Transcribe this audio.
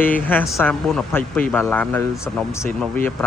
H3422 បាទឡាននៅសំណុំស៊ីនមកវា។